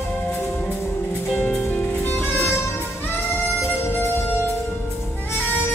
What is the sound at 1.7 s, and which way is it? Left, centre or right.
Music, left.